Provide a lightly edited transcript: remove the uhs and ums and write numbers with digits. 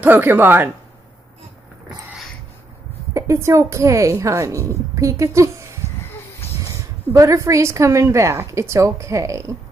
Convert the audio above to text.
Pokemon. It's okay, honey. Pikachu. Butterfree's coming back. It's okay.